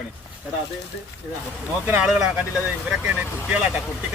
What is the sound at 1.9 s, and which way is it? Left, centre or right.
Speech, centre.